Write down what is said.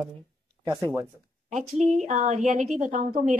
कैसे हुआ ये सब? एक्चुअली रियलिटी बताऊं तो मेरा।